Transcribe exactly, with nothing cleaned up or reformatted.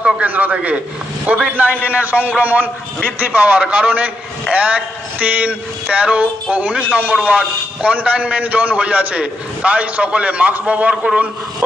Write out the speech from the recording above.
কেন্দ্র থেকে। কোভিড নাইন্টিনের সংক্রমণ বৃদ্ধি পাওয়ার কারণে এক, তিন, তেরো ও উনিশ নম্বর word containment zone হইয়াছে। তাই সকলে মাস্ক ব্যবহার করুন।